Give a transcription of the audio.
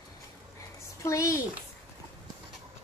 Please.